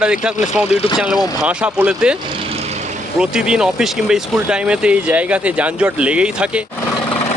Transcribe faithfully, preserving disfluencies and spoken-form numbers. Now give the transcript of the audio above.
দেখতে থাকুন ইসমাউদ YouTube channel এবং ভাষা পোলেতে প্রতিদিন অফিস কিংবা স্কুল টাইমেতে এই জায়গাতে যানজট লেগেই থাকে।